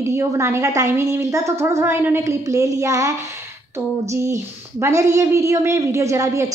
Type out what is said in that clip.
Video बनाने का time ही नहीं मिलता, तो थोड़ा थोड़ा इन्होंने क्लिप ले लिया है। तो जी बने रहिए वीडियो में, वीडियो ज़रा भी अच्छी।